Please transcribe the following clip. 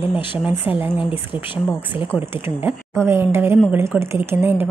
Measurements എല്ലാം ഞാൻ description ബോക്സിൽ കൊടുത്തിട്ടുണ്ട്. അപ്പോൾ വേണ്ടവർ മുകളിൽ കൊടുത്തിരിക്കുന്ന എന്റെ